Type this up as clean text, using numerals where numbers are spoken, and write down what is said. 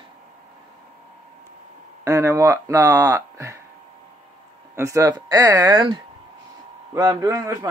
And then whatnot and stuff. And what I'm doing with my